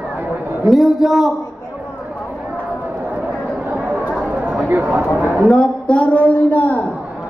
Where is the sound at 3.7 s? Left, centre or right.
Right.